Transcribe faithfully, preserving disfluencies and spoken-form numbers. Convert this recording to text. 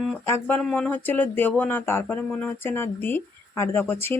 একবার মনে হচ্ছিলো দেবো না, তারপরে মনে হচ্ছে না দিই। আর দেখো।